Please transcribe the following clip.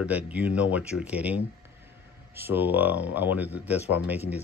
That you know what you're getting. So that's why I'm making this.